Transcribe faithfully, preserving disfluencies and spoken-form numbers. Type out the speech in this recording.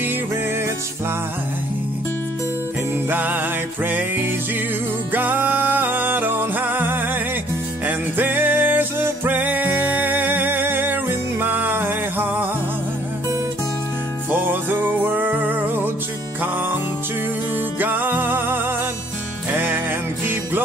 Spirits fly, and I praise you, God on high. And there's a prayer in my heart for the world to come to God and give glory.